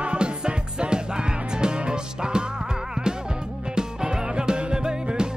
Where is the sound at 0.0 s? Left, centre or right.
Right.